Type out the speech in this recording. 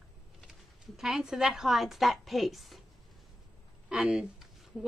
Okay, so that hides that piece. And